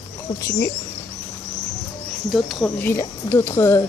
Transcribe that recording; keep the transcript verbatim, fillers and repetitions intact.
Continue. D'autres villes, d'autres.